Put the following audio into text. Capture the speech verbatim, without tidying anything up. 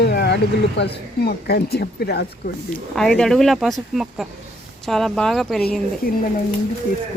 అడుగులు పసుపు మొక్క అని చెప్పి రాసుకోండి. ఐదు అడుగుల పసుపు మొక్క చాలా బాగా పెరిగింది. కింద నుండి తీసుకు.